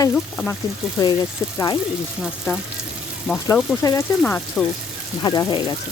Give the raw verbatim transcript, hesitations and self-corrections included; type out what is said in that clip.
যাই হোক, আমার কিন্তু হয়ে গেছে প্রায় ইলিশ মাছটা, মশলাও কষে গেছে, মাছও ভাজা হয়ে গেছে।